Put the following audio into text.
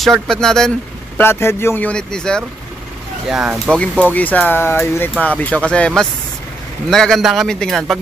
Short pet natin, flathead yung unit ni sir. Yan, poging-pogi sa unit mga kabisyo kasi mas nagaganda kami tingnan. Pag